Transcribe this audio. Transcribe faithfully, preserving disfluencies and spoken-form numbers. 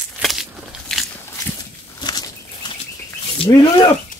Hallelujah.